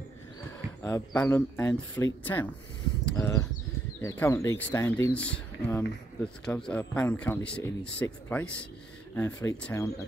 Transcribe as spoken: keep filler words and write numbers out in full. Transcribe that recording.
Uh, Balham and Fleet Town. Uh, yeah, current league standings. Um, the clubs, uh, Balham currently sitting in sixth place, and Fleet Town are